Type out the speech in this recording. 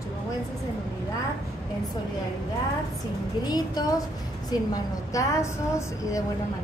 Chihuahuenses en unidad, en solidaridad, sin gritos, sin manotazos y de buena manera.